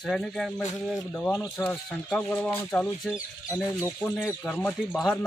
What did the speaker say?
Sanitise દવાનો છંટકાવ કરવાનું ચાલુ છે અને લોકોને ઘરમાંથી બહાર.